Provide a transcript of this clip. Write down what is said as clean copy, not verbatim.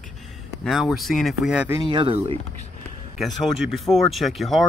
Now we're seeing if we have any other leaks. Like I told you before, check your hard.